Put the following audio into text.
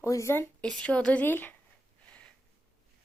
O yüzden eski oda değil.